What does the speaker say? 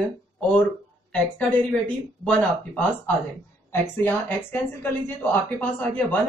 और x का derivative 1 आपके पास आ जाएगा। x से यहाँ x cancel कर लीजिए तो आपके पास आ गया 1।